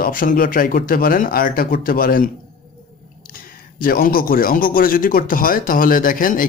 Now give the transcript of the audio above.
অপশানগুলো ট্রাই করতে পারেন। আর একটা করতে পারেন যে অঙ্ক করে যদি করতে হয় তাহলে দেখেন।